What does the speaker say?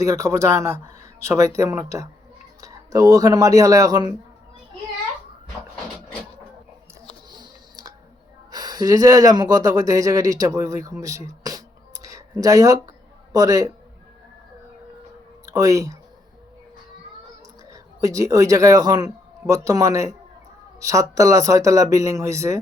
দিকের খবর জানে না সবাই তেমন একটা। তো ওখানে মাটি হালায় এখন যে জায়গায় যাবো কথা কইতে সেই জায়গায় ডিস্টার্ব হইবই কম বেশি। যাই হোক, পরে ওই ওই জায়গায় এখন বর্তমানে 7তলা 6তলা বিল্ডিং হয়েছে।